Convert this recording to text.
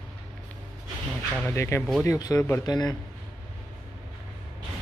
माशाअल्लाह देखें, बहुत ही खूबसूरत बर्तन है।